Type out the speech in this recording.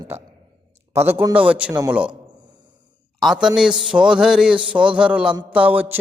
11వ వచనములో అతని సోదరి సోదరులంతా వచ్చి.